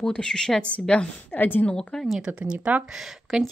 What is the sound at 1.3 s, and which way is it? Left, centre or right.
Speech, left.